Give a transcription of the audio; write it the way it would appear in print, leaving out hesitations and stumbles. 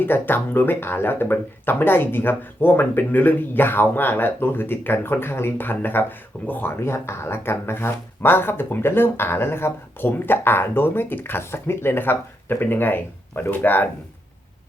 ที่จะจำโดยไม่อ่านแล้วแต่มันจำไม่ได้จริงๆครับเพราะว่ามันเป็นเนื้อเรื่องที่ยาวมากและตัวหนังสือติดกันค่อนข้างลิ้นพันนะครับ ผมก็ขออนุญาตอ่านละกันนะครับ มาครับเดี๋ยวผมจะเริ่มอ่านแล้วนะครับ ผมจะอ่านโดยไม่ติดขัดสักนิดเลยนะครับ จะเป็นยังไงมาดูกัน